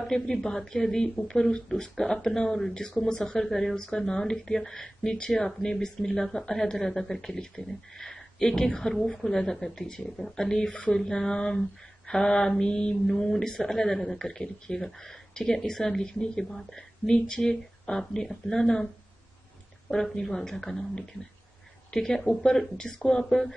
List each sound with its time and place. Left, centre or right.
0.0 s speech: centre
10.7 s speech: left
11.0 s speech: centre
19.9 s speech: centre